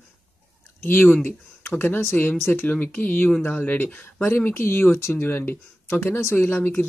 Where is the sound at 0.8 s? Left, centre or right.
Left.